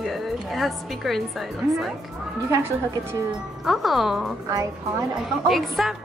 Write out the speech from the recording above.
Good. It has speaker inside, looks like. You can actually hook it to iPod, iPhone. Oh. Except